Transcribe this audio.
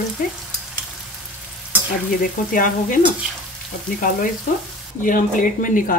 से। अब ये देखो तैयार हो गए ना। अब निकालो इसको, ये हम प्लेट में निकाल।